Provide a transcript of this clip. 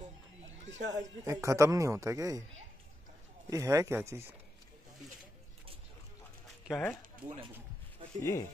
ये खत्म नहीं होता क्या ये? ये है क्या चीज? क्या है ये?